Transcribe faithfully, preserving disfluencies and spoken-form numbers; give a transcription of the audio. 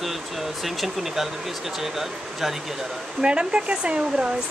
Sanction को निकाल करके इसका चेक आज जारी किया जा रहा है। मैडम का क्या सहयोग रहा है?